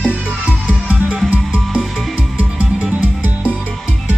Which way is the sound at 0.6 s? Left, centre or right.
Right.